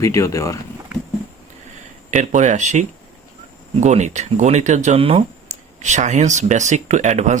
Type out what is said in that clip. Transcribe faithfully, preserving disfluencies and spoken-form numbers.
Video দেওয়ার। এরপরে আসি গণিত। গণিতের জন্য শাহিনস basic to advance.